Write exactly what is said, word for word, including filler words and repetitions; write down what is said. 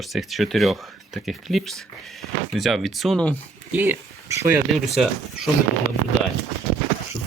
З цих чотирьох таких кліпс взяв, відсунув. І що я дивлюся, що ми тут наблюдаємо? Що